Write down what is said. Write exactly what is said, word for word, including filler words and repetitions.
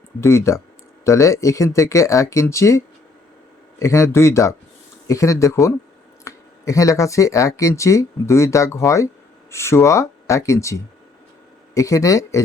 দুই দাগ। তাহলে এখান থেকে এক ইঞ্চি, এখানে দুই দাগ। এখানে দেখুন, এখানে লেখা আছে এক ইঞ্চি দুই দাগ হয় সোয়া এক ইঞ্চি। এখানে।